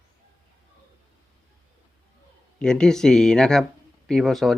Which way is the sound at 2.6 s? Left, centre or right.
Centre.